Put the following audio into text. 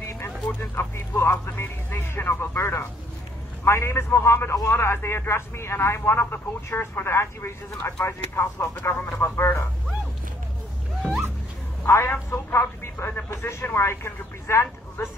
Deep importance of people of the Métis Nation of Alberta. My name is Mohammed Awada, as they address me, and I am one of the co-chairs for the Anti-Racism Advisory Council of the Government of Alberta. I am so proud to be in a position where I can represent, listen,